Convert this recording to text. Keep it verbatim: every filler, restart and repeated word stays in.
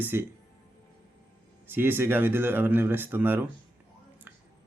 సిఈసిగా విధులు ఎవరు నిర్వహిస్తున్నారు?